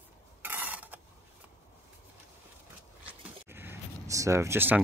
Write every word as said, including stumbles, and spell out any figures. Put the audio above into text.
So I've just